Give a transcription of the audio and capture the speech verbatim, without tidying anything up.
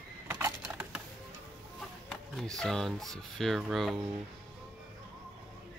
Nissan Cefiro.